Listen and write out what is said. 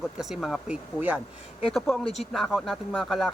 Kasi mga fake po yan. Ito po ang legit na account natin, mga kalaki.